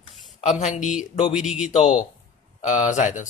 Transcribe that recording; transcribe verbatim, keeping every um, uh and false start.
Âm thanh đi Dolby Digital, uh, giải tần.